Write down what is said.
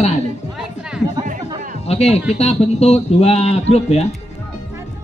Oke, kita bentuk dua grup ya.